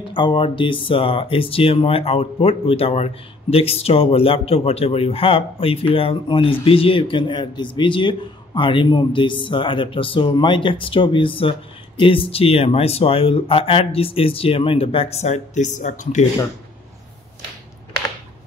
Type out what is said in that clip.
Our this HDMI output with our desktop or laptop, whatever you have. If you have one is VGA, you can add this VGA or remove this adapter. So my desktop is HDMI, so I will add this HDMI in the back side this computer.